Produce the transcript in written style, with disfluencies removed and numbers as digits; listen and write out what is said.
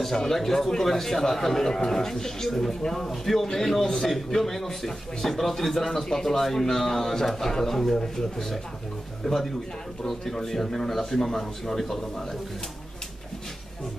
Esatto, vecchio stucco veneziano. Almeno con questo sistema qua. Più o meno sì, più o meno sì. Sì, però utilizzerei una spatola in metallo. Esatto, infatti mi ero dato Sì. E va diluito quel prodottino lì, almeno nella prima mano, se non ricordo male.